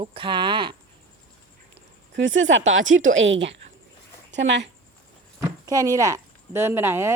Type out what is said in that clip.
ลูกค้า คือซื่อสัตย์ต่ออาชีพตัวเองอะ ใช่ไหม แค่นี้แหละ เดินไปไหน